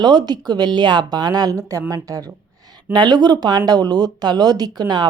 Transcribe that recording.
తలో దిక్కు వెళ్ళి ఆ బాణాలను తెమ్మంటారు. నలుగురు పాండవులు తలో దిక్కున ఆ